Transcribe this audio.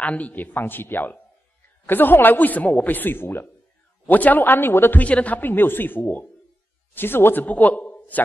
安利给放弃掉了。可是后来为什么我被说服了？我加入安利，我的推荐人他并没有说服我。其实我只不过想。